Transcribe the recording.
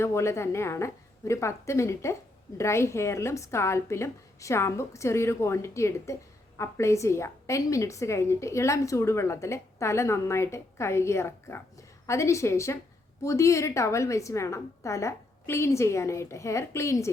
പോലെ തന്നെയാണ് ഒരു 10 മിനിറ്റ് ഡ്രൈ ഹെയറിലും സ്കാൽപ്പിലും ഷാമ്പു ചെറിയൊരു ക്വാണ്ടിറ്റി എടുത്ത് അപ്ലൈ ചെയ്യുക. 10 മിനിറ്റ്സ് കഴിഞ്ഞിട്ട് ഇളം ചൂടുവെള്ളത്തിൽ തല നന്നായിട്ട് കഴുകി ഇറക്കുക. അതിനുശേഷം പുതിയൊരു ടവൽ വെച്ച് വേണം തല ക്ലീൻ ചെയ്യാനായിട്ട്, ഹെയർ ക്ലീൻ.